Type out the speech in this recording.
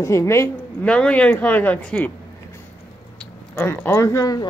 Not only cars are cheap. Also,